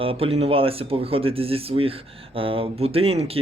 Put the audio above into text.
Полінувалися повиходити зі своїх будинків.